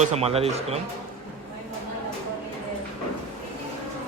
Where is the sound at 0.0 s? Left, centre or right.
Centre.